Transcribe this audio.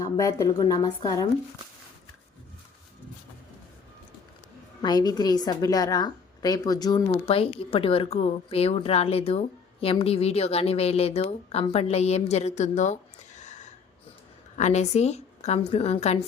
అభ్యర్థులకు నమస్కారం. మైవిత్రి సభ్యులారా, రేపు జూన్ 30, ఇప్పటి వరకు పేవుడ్ రాలేదు, ఎండి వీడియో కానీ వేయలేదు. కంపెనీలో ఏం జరుగుతుందో అనేసి.